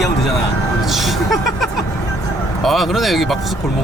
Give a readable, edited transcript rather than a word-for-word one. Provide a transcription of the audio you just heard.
하면 되잖아. 아, 그러네. 여기 막국수 골목.